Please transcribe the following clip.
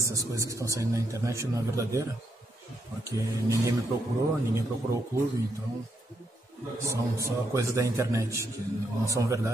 Essas coisas que estão saindo na internet não é verdadeira, porque ninguém me procurou, ninguém procurou o clube, então são só coisas da internet que não são verdade.